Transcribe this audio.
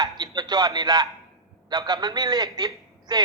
กินจอดๆ นี่ละ แล้วก็มันมีเลขติด เล